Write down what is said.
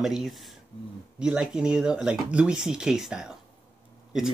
Do you like any of those? Like Louis C.K. style. It's